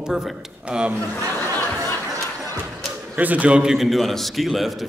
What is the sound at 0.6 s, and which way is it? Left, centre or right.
Speech, right.